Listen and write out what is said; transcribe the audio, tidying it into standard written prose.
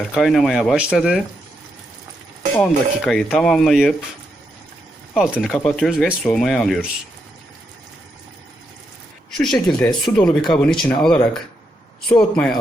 Kaynamaya başladı. 10 dakikayı tamamlayıp altını kapatıyoruz ve soğumaya alıyoruz. Şu şekilde su dolu bir kabın içine alarak soğutmaya